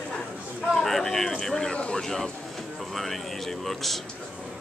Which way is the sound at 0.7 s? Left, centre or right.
Centre.